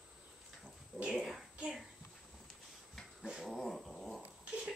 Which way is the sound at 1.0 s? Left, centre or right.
Centre.